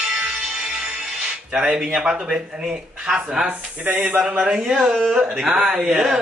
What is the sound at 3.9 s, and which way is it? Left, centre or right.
Speech, right.